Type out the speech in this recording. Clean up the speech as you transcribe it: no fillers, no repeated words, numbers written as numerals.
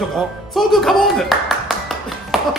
ょうか。そうくん come on。